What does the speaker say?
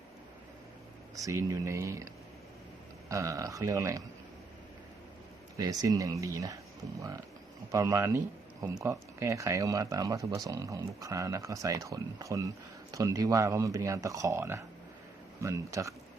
ซีลอยู่ใน เขาเรียกอะไร เรซินอย่างดีนะ ผมว่าประมาณนี้ผมก็แก้ไขออกมาตามวัตถุประสงค์ของลูกค้านะก็ใส่ทนที่ว่าเพราะมันเป็นงานตะขอนะ มันจะ